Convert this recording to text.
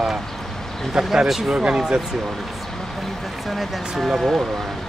impattare sull'organizzazione. Sull'organizzazione del sul lavoro anche.